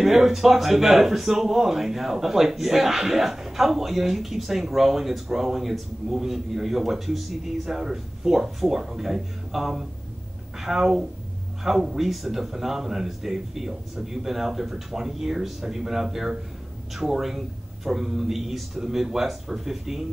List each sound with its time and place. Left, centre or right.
0.0 s speech: centre